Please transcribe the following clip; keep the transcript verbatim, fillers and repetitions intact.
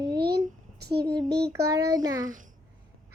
ঋণ শিল্পী করো না।